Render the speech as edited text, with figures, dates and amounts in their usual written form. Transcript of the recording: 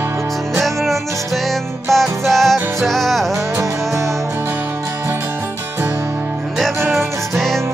But you never understand box I tie. You never understand.